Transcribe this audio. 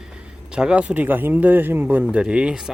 자가수리가 힘드신 분들이.